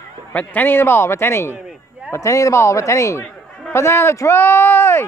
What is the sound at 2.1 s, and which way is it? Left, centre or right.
Speech, left.